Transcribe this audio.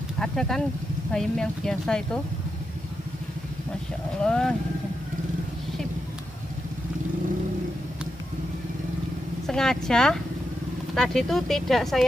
Ada kan bayam yang biasa itu. Masya Allah. Sip. Sengaja tadi itu tidak saya